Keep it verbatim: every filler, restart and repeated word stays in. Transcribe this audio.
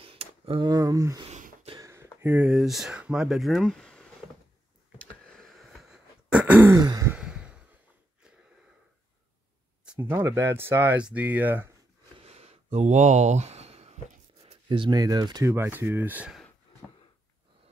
Um, here is my bedroom. It's not a bad size. The, uh, the wall is made of two by twos.